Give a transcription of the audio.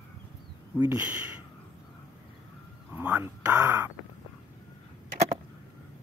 Widih, mantap.